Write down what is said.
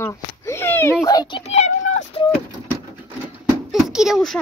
Coechipierul nostru! Deschide ușa!